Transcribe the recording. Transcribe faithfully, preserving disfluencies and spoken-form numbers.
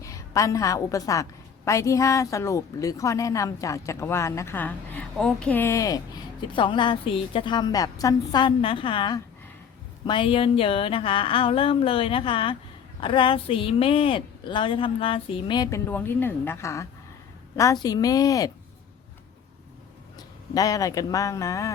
ปัญหาอุปสรรค ใบที่ ห้า สรุปหรือข้อแนะนำจากจักรวาลนะคะ โอเค สิบสอง ราศีจะทำแบบสั้นๆนะคะ ไม่เยินเยอะนะคะอ้าวเริ่มเลยนะคะ ราศีเมษเราจะทำราศีเมษเป็นดวงที่หนึ่งนะคะ ราศีเมษได้อะไรกันบ้างนะ